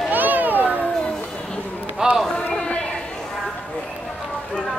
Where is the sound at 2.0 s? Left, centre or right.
Centre.